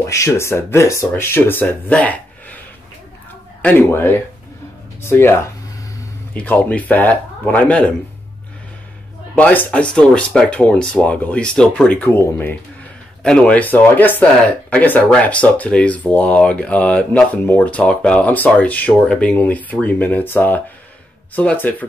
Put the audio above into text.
I should have said this or I should have said that. Anyway, so yeah, he called me fat when I met him. But I still respect Hornswoggle. He's still pretty cool to me. Anyway, so I guess that wraps up today's vlog. Nothing more to talk about. I'm sorry it's short at being only 3 minutes. So that's it for